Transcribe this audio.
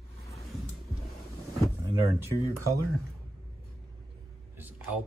And our interior color is